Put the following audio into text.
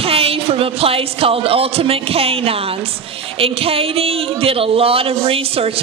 Came from a place called Ultimate Canines, and Katie did a lot of research.